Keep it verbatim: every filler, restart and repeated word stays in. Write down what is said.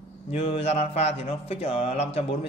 Như Gian Alpha thì nó fix ở năm trăm bốn mươi.